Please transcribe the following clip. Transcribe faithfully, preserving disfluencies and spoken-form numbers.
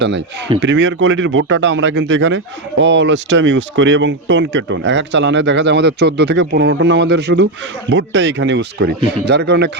নাই। প্রিমিয়ার কোয়ালিটির ভুট্টাটা আমরা কিন্তু এখানে all time use করি এবং টনকে টন এক এক চালানে দেখা যায় আমাদের চোদ্দো থেকে পনেরো টন আমাদের শুধু ভুট্টা এখানে ইউজ করি, যার কারণে।